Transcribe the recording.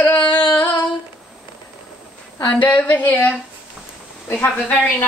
And over here we have a very